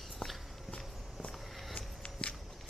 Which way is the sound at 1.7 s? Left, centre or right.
Left.